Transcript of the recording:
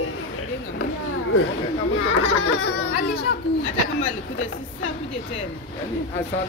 Onge ng'ama Alishakuja. Hata kama alikuja, sisi akuje tena. Yaani.